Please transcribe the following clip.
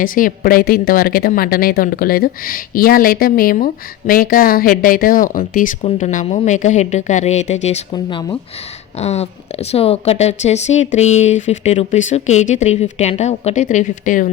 ఎప్పుడైతే ఇంతవరకు అయితే మటన్ అయితే వండుకోలేదు. ఇవాళ అయితే మేము మేక హెడ్ అయితే తీసుకుంటున్నాము. మేక హెడ్ కర్రీ అయితే చేసుకుంటున్నాము. సో ఒకటి వచ్చేసి 350 రూపీస్, కేజీ 350 అంటే ఒకటి 350.